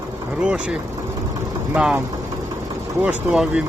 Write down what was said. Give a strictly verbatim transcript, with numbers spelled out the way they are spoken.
Гроші нам. Коштував він.